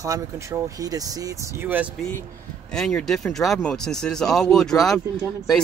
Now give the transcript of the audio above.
Climate control, heated seats, USB, and your different drive modes. Since it is all-wheel drive,